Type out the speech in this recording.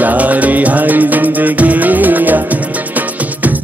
प्यारी हाई जिंदगी।